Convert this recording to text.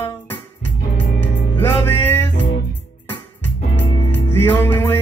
Love is the only way.